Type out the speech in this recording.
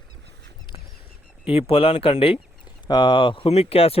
ఈ పొలానికండి humic acid.